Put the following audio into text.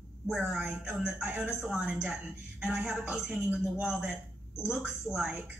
Where I own a salon in Denton, and I have a piece hanging on the wall that looks like